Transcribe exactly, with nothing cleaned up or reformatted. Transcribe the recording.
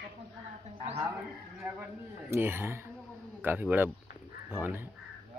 ये है काफ़ी बड़ा भवन है।